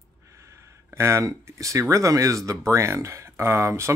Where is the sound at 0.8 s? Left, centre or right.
Right.